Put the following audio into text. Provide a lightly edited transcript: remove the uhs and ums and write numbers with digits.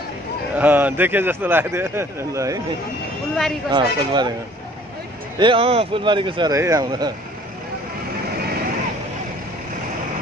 देखे जस्तो लागेको थियो ल है। फुलबारीको। फुलबारीको। ए अँ फुलबारीको सर है हाम्रो।